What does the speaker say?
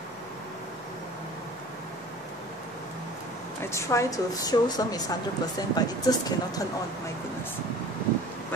I try to show some is 100%, but it just cannot turn on, my goodness. But